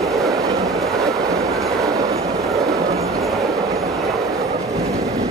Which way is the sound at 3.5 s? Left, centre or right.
Right.